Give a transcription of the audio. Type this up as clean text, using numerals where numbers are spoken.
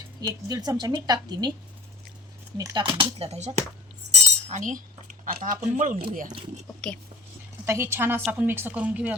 1-1.5 चमचा मीठ टाकते मी. मीठ टाकून घेतलं त्याच्यात आणि आता आपण मळून घेऊया. ओके. आता हे छान असं आपण मिक्स करून घेऊया.